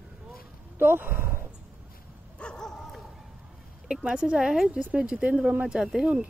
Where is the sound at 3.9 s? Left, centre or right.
Centre.